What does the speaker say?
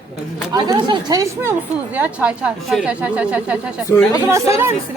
Arkadaşlar çay içmiyor musunuz ya? Çay çay çay çay çay çay çay çay çay çay. O zaman söyler misin?